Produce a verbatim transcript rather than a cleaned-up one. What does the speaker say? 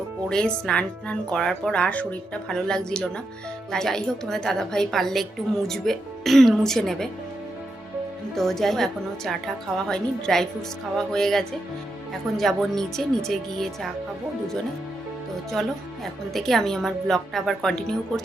করে স্নান টান করার পর আর শরীরটা ভালো লাগছিল না। তাই যাই হোক, তোমাদের দাদাভাই পারলে একটু মুছবে, মুছে নেবে। তো যাই হোক, এখনও চা টা খাওয়া হয়নি, ড্রাই ফ্রুটস খাওয়া হয়ে গেছে। এখন যাব নিচে, নিচে গিয়ে চা খাবো দুজনে। তো চলো, এখন থেকে আমি আমার ব্লগটা আবার কন্টিনিউ করছি।